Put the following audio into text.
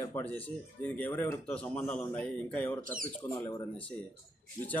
ఏర్పాటు చేసి దీనికి ఎవరెవరితో సంబంధాలు ఉన్నాయి, ఇంకా ఎవరు తప్పించుకున్న వాళ్ళు ఎవరనేసి విచారణ.